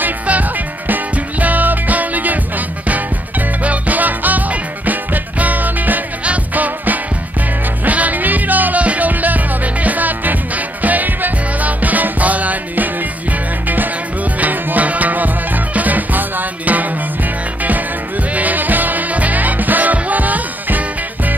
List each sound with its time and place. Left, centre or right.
0.0 s music: right
14.4 s music: right
18.3 s music: right